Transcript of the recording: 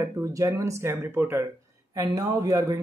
Back to Genuine Scam Reporter, and now we are going